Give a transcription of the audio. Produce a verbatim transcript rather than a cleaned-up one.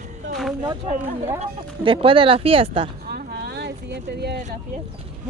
Muy noche vinieron. Después de la fiesta. Ajá, el siguiente día de la fiesta.